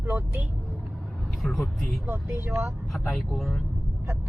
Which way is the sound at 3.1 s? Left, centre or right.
Centre.